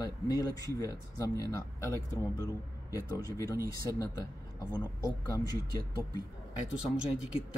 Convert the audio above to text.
Nejlepší věc za mě na elektromobilu je to, že vy do něj sednete a ono okamžitě topí. A je to samozřejmě díky